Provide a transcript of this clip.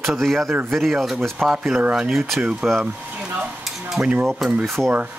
To the other video that was popular on YouTube when you were open before.